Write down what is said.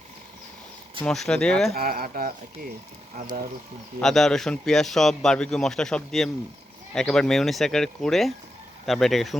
মশলা দিয়ে। আটা কি আদা রসুন পেঁয়াজ। আদা রসুন পেঁয়াজ সব বারবিকিউ মশলা সব দিয়ে একেবারে মেয়োনিজ আকারে করে তারপরে এটাকে।